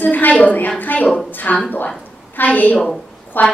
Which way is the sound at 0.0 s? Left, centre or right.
Left.